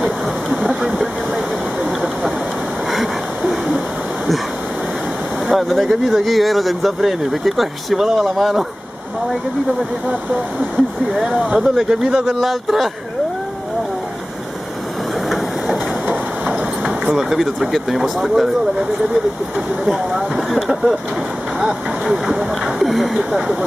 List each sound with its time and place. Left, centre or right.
0.7 s vehicle: centre
2.9 s a sound: centre
5.5 s speech: centre
11.5 s speech: centre
12.3 s speech: centre
15.2 s train: centre
16.4 s vehicle: right
17.2 s speech: centre
19.9 s speech: centre
22.2 s speech: centre